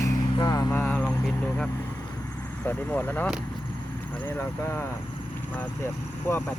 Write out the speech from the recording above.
ก็มาลองบินดูครับ เปิดรีโมทแล้วเนาะ อันนี้เราก็ มาเสียบขั้วแบต